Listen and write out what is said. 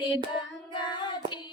Gangaji.